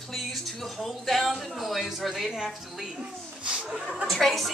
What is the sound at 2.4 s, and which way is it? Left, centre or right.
A woman's voice, centre.